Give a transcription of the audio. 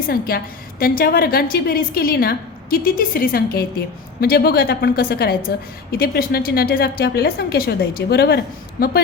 संख्या त्यांच्या वर्गांची बेरीज केली ना की ती तिसरी संख्या येते. म्हणजे बघूयात आपण कसं करायचं. इथे प्रश्नचिन्हाच्या जागची आपल्याला संख्या शोधायची, बरोबर. मग.